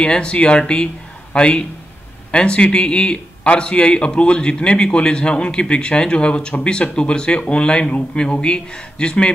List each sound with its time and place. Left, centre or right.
0.0 s a man's voice: centre